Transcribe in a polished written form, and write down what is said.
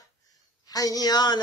حي على.